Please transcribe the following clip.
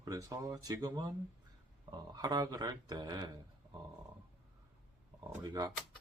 그래서 지금은 하락을 할 때 우리가